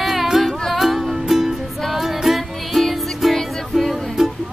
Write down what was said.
I would go. 'Cause all that I need is a crazy feeling.